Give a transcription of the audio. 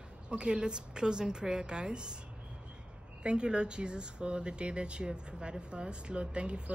Okay, let's close in prayer, guys. Thank you, Lord Jesus, for the day that you have provided for us. Lord, thank you for